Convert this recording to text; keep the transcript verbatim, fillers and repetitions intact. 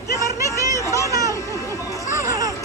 Cibernétic Donald.